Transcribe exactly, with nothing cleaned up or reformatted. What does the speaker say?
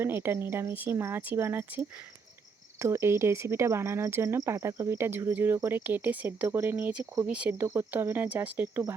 এটা নিরামিষই মাছই বানাচ্ছি। তো এই রেসিপিটা বানানোর জন্য পাতাকপিটা ঝুরো ঝুরো করে কেটে সেদ্ধ করে নিয়েছি। খুবই সেদ্ধ করতে হবে না, জাস্ট একটু।